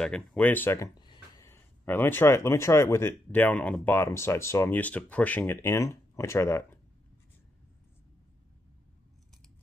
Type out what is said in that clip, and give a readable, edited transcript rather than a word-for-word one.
Wait a second. All right, let me try it. Let me try it with it down on the bottom side, so I'm used to pushing it in. Let me try that.